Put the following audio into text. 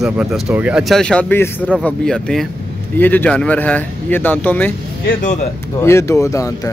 ज़बरदस्त हो गया। अच्छा शाद भाई, इस तरफ अभी आते हैं। ये जो जानवर है ये दांतों में? ये दो दांत है।